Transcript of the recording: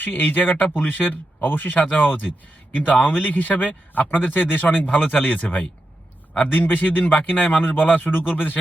এই জায়গাটা পুলিশের অবশ্যই সাজা হওয়া উচিত, কিন্তু আওয়ামী লীগ হিসাবে আপনাদের চেয়ে দেশ অনেক ভালো চালিয়েছে ভাই। আর দিন বেশি দিন বাকি নাই, মানুষ বলা শুরু করবে।